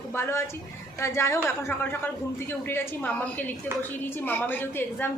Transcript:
খুব ভালো আছি। তা যাই হোক, এখন সকাল সকাল ঘুম থেকে উঠে গেছি, মামামকে লিখতে বসিয়ে দিয়েছি। মামামের যেহেতু এক্সাম।